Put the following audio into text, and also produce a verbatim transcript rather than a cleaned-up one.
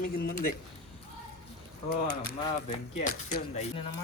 ಮುಂದೆ. ಓ, ನಮ್ಮ ಬೆಂಕಿ ಹಚ್ಚಿ ಒಂದು ಐದು.